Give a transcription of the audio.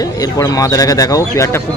এরপরে মাদারাকে দেখাবো। পেয়ারটা খুব।